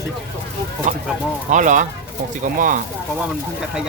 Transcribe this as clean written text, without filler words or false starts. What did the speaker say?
60กว่าหม้อ อ๋อเหรอ60กว่าหม้อ เพราะว่ามันเพิ่งจะขย